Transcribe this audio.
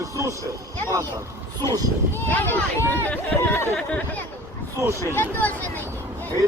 Суші. Паша, суші. Суші. Я теж не їм.